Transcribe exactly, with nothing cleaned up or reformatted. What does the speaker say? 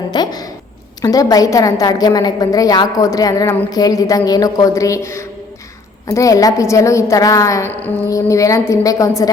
ಅಂದರೆ ಬೈತಾರಂತೆ ಅಡುಗೆ ಮನೆಗೆ ಬಂದರೆ, ಯಾಕೆ ಹೋದ್ರಿ ಅಂದರೆ ನಮ್ಮನ್ನು ಕೇಳ್ದಿದ್ದಂಗೆ ಏನಕ್ಕೆ ಹೋದ್ರಿ ಅಂದರೆ. ಎಲ್ಲ ಪಿ ಜಿಯಲ್ಲೂ ಈ ಥರ ನೀವೇನಾರು ತಿನ್ನಬೇಕು ಅನ್ಸಿದ್ರೆ.